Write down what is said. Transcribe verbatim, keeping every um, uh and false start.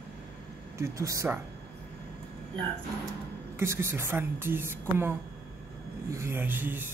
de tout ça? Qu'est-ce que ses fans disent? Comment ils réagissent?